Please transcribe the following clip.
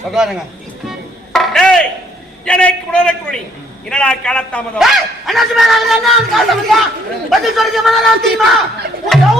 உட்காருங்க. டேய், எனக்கு உடனே என்னடா காலதாமதம்? அண்ணாச்சி மேல என்ன காசு பதில் சொல்றது மனநலம் தெரியுமா? உன்.